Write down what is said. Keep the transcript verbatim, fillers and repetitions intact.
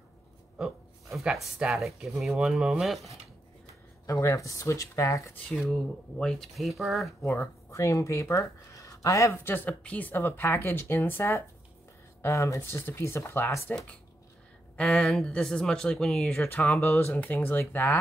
Oh, I've got static. Give me one moment. And we're gonna have to switch back to white paper or cream paper. I have just a piece of a package inset. Um, it's just a piece of plastic. And this is much like when you use your Tombows and things like that.